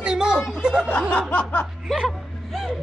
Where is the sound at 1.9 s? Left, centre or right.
Centre.